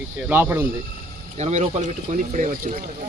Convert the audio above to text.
లోపల ఉంది. 80 రూపాయలు పెట్టుకొని ఇప్పుడే వచ్చింది.